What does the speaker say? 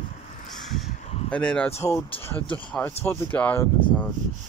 And then I told the guy on the phone.